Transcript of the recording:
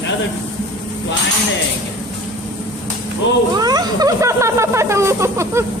Another flying egg. Oh!